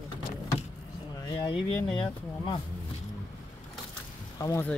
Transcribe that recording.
Ahí viene ya su mamá. Vamos a